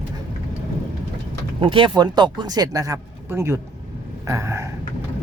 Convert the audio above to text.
กรุงเทพฝนตกเพิ่งเสร็จนะครับ เพิ่งหยุด